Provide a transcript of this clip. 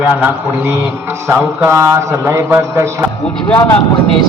नाकपुडीने सावकाश लयबद्ध, उजव्या नाकपुडीने.